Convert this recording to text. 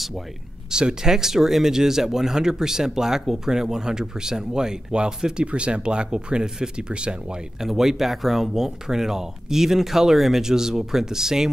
White. So text or images at 100% black will print at 100% white, while 50% black will print at 50% white, and the white background won't print at all. Even color images will print the same